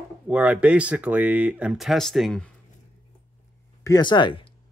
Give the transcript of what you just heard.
Where I basically am testing PSA.